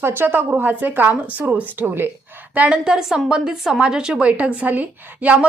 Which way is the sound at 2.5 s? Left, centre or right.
Right.